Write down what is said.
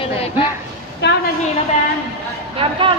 9 นาทีแล้วแบมแบม9